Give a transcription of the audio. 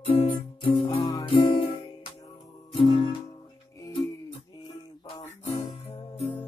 I ain't know anything about my.